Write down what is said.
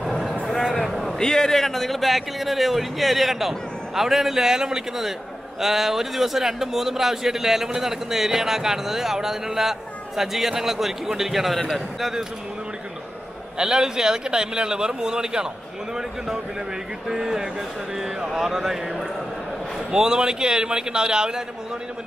ഈ ഏരിയ കണ്ടോ നിങ്ങൾ? ബാക്കിൽ ഇങ്ങനെ ഒരു ഒഴിഞ്ഞ ഏരിയ കണ്ടോ? അവിടെയാണ് ലേലം വിളിക്കുന്നത്. ഒരു ദിവസം രണ്ടും മൂന്നും പ്രാവശ്യമായിട്ട് ലേലം വിളി നടക്കുന്ന ഏരിയയാണ് ആ കാണുന്നത്. അവിടെ അതിനുള്ള സജ്ജീകരണങ്ങളൊക്കെ ഒരുക്കിക്കൊണ്ടിരിക്കുകയാണ് അവരെല്ലാവരും. എല്ലാ ദിവസവും 3 മണിക്കുണ്ടാവും. എല്ലാ ദിവസവും ഏതൊക്കെ ടൈമിലുള്ളത്? വെറും 3 മണിക്കാണോ? 3 മണിക്കുണ്ടാവും. പിന്നെ വൈകിട്ട് ഏകദേശം ഒരു 6:30 7 മണിക്കുണ്ടാവും. 3 മണിക്ക് 7 മണിക്കുണ്ടാവും. രാവിലെ അതിന് 3 മണിന്.